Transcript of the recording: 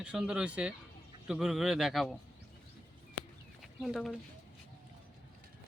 সুন্দর হয়েছে, একটু ঘুরে ঘুরে দেখাবো। বন্ধ করো।